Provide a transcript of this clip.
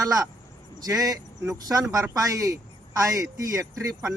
जे नुकसान भरपाई आहे ती हेक्टरी.